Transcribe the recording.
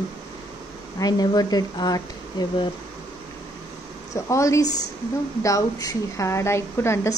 I never did art ever. So all these doubts she had, I could understand.